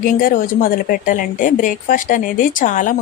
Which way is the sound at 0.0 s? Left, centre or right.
Left.